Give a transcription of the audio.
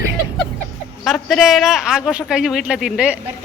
ബർത്ത്ഡേയുടെ ആഘോഷം കഴിഞ്ഞ് വീട്ടിലെത്തിയിട്ടുണ്ട്.